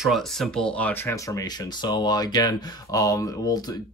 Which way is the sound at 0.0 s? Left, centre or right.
Centre.